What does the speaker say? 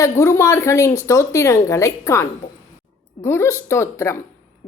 குருமார்களின் ஸ்தோத்திரங்களை காண்போம். குரு ஸ்தோத்திரம்.